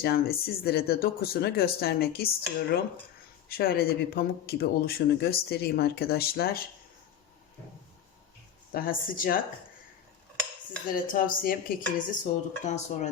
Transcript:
Ve sizlere de dokusunu göstermek istiyorum. Şöyle de bir pamuk gibi oluşunu göstereyim arkadaşlar. Daha sıcak. Sizlere tavsiyem kekinizi soğuduktan sonra.